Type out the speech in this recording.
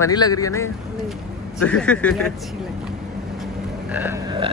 Funny लग रही है ना? नहीं, अच्छी लग रही है, अच्छी लग रही है।